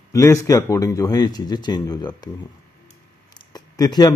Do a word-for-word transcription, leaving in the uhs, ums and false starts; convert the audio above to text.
Place के according जो है ये चीज़ें चेंज हो जाती हैं। तिथियां।